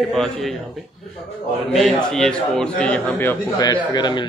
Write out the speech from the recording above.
के पास ही है यहाँ पे। और मेन सी स्पोर्ट्स के यहाँ पे आपको बैट्स वगैरह मिल।